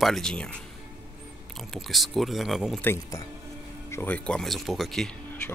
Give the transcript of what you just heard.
Pardinha. É um pouco escuro, né? Mas vamos tentar. Deixa eu recuar mais um pouco aqui. Acho que